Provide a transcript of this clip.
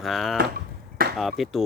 หา พี่ตู่